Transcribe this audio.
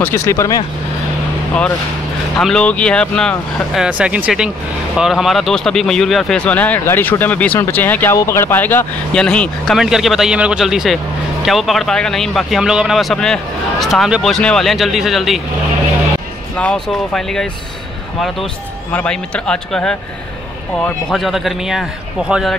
उसकी स्लीपर में, और हम लोगों की है अपना सेकंड सीटिंग। और हमारा दोस्त अभी मयूर विहार फेस 1 है। गाड़ी छूटने में 20 मिनट बचे हैं, क्या वो पकड़ पाएगा या नहीं, कमेंट करके बताइए मेरे को जल्दी से, क्या वो पकड़ पाएगा नहीं। बाकी हम लोग अपना बस अपने स्थान पे पहुंचने वाले हैं जल्दी से जल्दी। Now so finally guys, हमारा दोस्त, हमारा भाई मित्र आ चुका है और बहुत ज़्यादा गर्मी है, बहुत ज़्यादा।